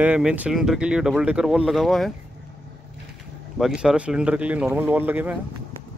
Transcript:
Main cylinder के लिए double decker wall लगा हुआ है, बाकी सारे सिलेंडर के लिए नॉर्मल वॉल लगे हुए हैं।